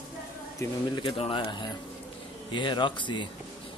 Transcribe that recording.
तीनों मिल के धोना आया है। ये है राक्षसी।